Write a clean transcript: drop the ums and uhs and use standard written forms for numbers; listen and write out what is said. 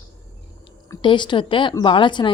Taste ಹೊತ್ತೆ ಭಾಳ ಚೆನ್ನಾಗಿ.